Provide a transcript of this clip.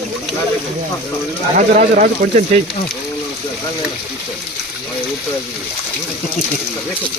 రాజు రాజు రాజు కొంచెం చెయ్యి.